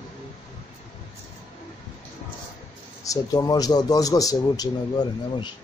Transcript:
Sad to možda odozgo se vuče na gore, ne može.